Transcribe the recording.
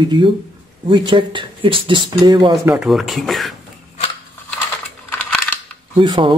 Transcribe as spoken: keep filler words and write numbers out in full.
Video, we checked its display was not working. We found.